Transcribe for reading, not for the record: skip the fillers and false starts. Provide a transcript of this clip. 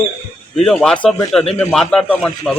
Video WhatsApp పెట్టండి, మేము మాట్లాడతామంటున్నారు.